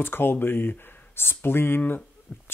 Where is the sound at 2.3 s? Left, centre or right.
Centre.